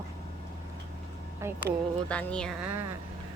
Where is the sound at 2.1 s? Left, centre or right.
Centre.